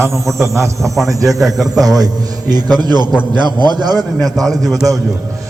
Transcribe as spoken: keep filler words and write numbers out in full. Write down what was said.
નાનો મોટો નાસ્તા પાણી જે કાંઈ કરતા હોય એ કરજો, પણ જ્યાં મોજ આવે ને ત્યાં તાળીથી વધાવજો.